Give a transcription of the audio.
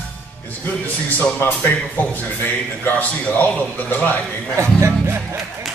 It's good to see some of my favorite folks here today, the Garcia. All of them look alike, amen.